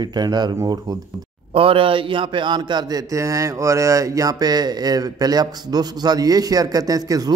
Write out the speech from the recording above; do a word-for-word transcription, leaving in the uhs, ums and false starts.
टेंडा remote खुद और यहाँ पे ऑन कर देते हैं। और यहाँ पे पहले आप दोस्तों के साथ ये शेयर करते हैं इसके।